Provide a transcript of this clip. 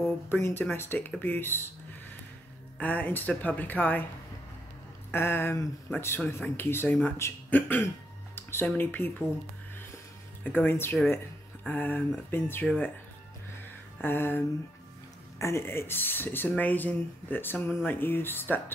Bringing domestic abuse into the public eye. I just want to thank you so much. So many people are going through it, have been through it, and it's amazing that someone like you stepped